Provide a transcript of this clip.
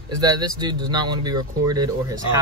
Is that this dude does not want to be recorded or his house.